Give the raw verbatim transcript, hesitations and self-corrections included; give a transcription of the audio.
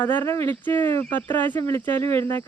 സാധാരണ വിളിച്ച് പത്ത് പ്രാവശ്യം വിളിച്ചാലും എഴുന്നേക്കാൻ.